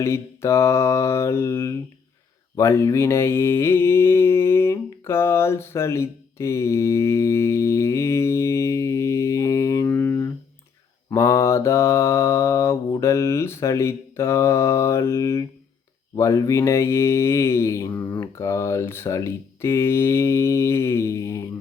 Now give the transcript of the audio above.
சலித்தால் வல்வினையேன் கால் சலித்தேன். மாதா உடல் சலித்தால் வல்வினையேன் கால் சலித்தேன்.